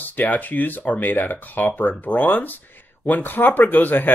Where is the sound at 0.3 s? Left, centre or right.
Left.